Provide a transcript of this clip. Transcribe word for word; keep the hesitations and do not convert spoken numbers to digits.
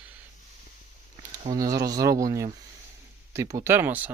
Вони зроблені типу термоса.